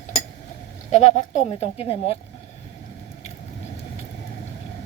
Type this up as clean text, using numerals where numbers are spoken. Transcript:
แต่ว่าผักต้มนี่ต้องกินให้หมด